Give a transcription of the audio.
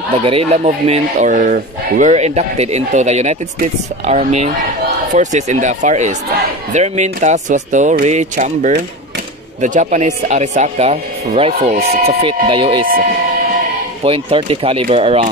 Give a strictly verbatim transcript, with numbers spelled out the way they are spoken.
The guerrilla movement or were inducted into the United States Army forces in the Far East. Their main task was to rechamber the Japanese Arisaka rifles to fit the U S point thirty caliber around.